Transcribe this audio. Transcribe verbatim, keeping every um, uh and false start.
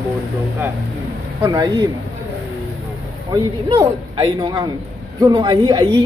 Woni toon ka. Hono a yiimo o yiɗi non, a yi noon an joni noon a yi a yi.